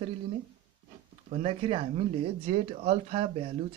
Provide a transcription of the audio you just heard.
लिने भन्दाखेरि हामीले Z alpha value.